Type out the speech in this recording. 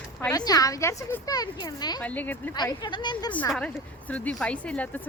പൈസ ഞാൻ വിചാരിച്ചു കിട്ടുമായിരിക്കും. വലിയ കിണറ്റിൽ പൈസ കിടന്നെന്തിരുന്നാ? ശ്രുതി പൈസ ഇല്ലാത്ത.